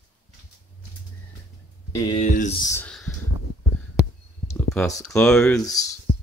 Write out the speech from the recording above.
Is look past the clothes.